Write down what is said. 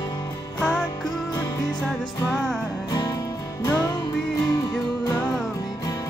I could be satisfied knowing you love me.